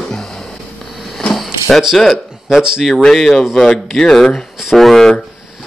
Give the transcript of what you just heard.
That's it. That's the array of gear for